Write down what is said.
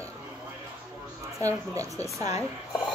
So move that to the side.